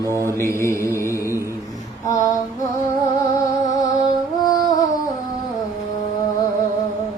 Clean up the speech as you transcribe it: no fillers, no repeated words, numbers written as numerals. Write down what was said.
মলিন।